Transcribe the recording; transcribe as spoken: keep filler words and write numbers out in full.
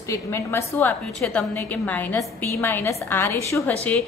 સ્ટેટમેન્ટમાં શું આપ્યું છે તમને કે માઇનસ પી માઇનસ આર એ શું હશે?